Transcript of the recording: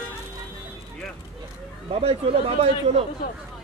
बाबा एक सोलो, बाबा एक सोलो।